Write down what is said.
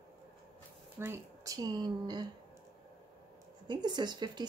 I think it says 50.